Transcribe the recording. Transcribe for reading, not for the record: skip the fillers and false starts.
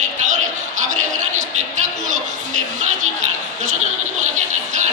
Espectadores a ver el gran espectáculo de Magical. Nosotros no venimos aquí a cantar.